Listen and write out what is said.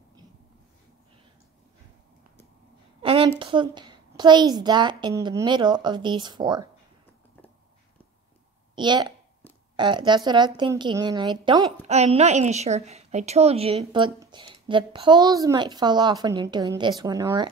And then place that in the middle of these four. Yeah, that's what I'm thinking, and I'm not even sure I told you, but the poles might fall off when you're doing this one, or